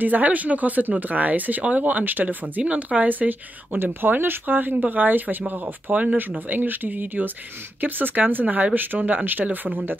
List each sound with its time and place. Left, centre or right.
0.0 s a woman's voice: right